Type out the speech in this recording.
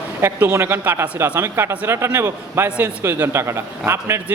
একটু মনে করেন কাটা ছিঁড়া আছে, আমি কাটা ছিঁড়াটা নেবো ভাই, চেঞ্জ করে দেন টাকাটা। আপনার।